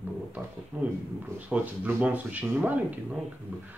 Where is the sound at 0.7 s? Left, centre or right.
Right.